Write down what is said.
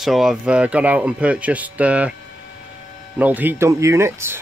So I've gone out and purchased an old Heatdump unit.